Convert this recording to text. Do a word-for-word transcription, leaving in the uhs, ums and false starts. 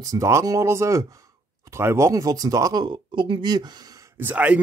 Tagen oder so. Drei Wochen, vierzehn Tage irgendwie. Ist eigentlich